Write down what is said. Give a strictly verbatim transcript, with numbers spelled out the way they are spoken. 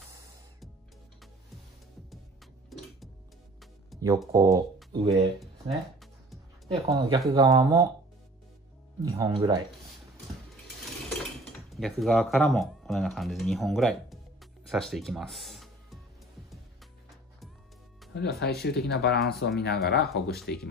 横、上ですね。で、この逆側もにほんぐらい。逆側からもこのような感じでにほんぐらい刺していきます。それでは最終的なバランスを見ながらほぐしていきます。